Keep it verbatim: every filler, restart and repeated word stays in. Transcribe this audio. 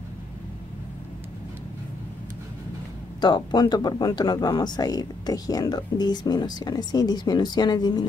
Todo punto por punto nos vamos a ir tejiendo disminuciones, ¿sí? Disminuciones, disminuciones.